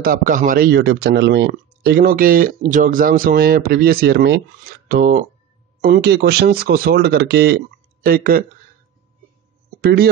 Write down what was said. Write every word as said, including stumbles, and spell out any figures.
आपका हमारे YouTube channel में। इग्नू के जो एग्ज़ाम्स हुए हैं प्रीवियस ईयर में, तो उनके क्वेश्चंस को सोल्व करके एक पीडीएफ।